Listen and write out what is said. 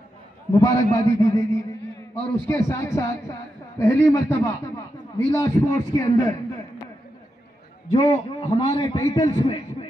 मुबारकबादी दी दी और उसके साथ साथ पहली मर्तबा मीलाद स्पोर्ट्स के अंदर जो हमारे टाइटल्स में।